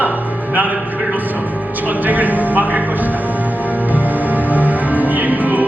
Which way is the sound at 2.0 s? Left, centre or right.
Right.